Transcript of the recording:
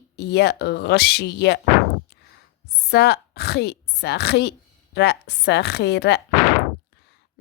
ய கஷிய. ச ஹி சஹி ர சஹிர.